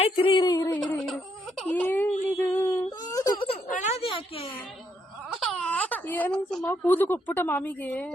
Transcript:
ಆಯ್ತು, ಇರು ಇರು ಇರು ಇರು ಇರು. ಏನಿದು? ಯಾಕೆ? ಏನು ಸುಮ್ಮ ಕೂದಲು ಕೊಟ್ಬಿಟ್ಟ ಮಾಮಿಗೆ.